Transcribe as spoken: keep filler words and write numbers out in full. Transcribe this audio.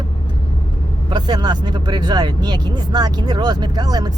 Про це нас не попереджають ніякі ні знаки, ні розмітка, але ми